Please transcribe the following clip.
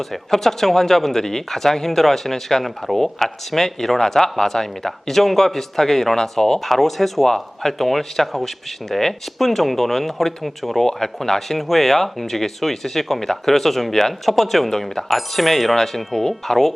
보세요. 협착증 환자분들이 가장 힘들어하시는 시간은 바로 아침에 일어나자마자입니다. 이전과 비슷하게 일어나서 바로 세수와 활동을 시작하고 싶으신데 10분 정도는 허리 통증으로 앓고 나신 후에야 움직일 수 있으실 겁니다. 그래서 준비한 첫 번째 운동입니다. 아침에 일어나신 후 바로